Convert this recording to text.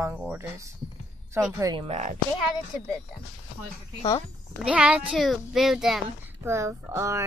Orders. So I'm pretty mad. They had to build them. Huh? They had to build them with our.